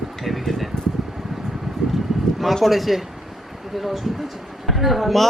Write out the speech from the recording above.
Heavy খেতে। মা করেছে। মা।